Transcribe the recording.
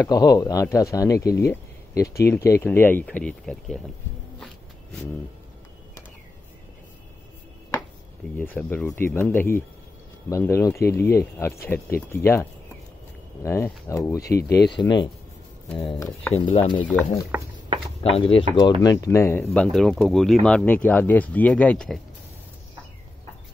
कहो आटा साने के लिए स्टील के एक ले आई खरीद करके हम। तो ये सब रोटी बन रही बंदरों के लिए, अक्षय तृतीया है। और उसी देश में शिमला में जो है कांग्रेस गवर्नमेंट में बंदरों को गोली मारने के आदेश दिए गए थे।